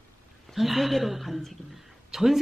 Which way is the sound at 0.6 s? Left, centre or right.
Centre.